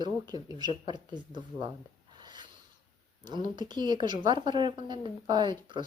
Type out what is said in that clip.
Років і вже пертись до влади. Ну, такі, я кажу, варвари, вони не дбають про